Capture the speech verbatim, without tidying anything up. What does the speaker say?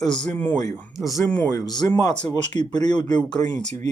Зимою. Зимою. Зима — це важкий період для українців.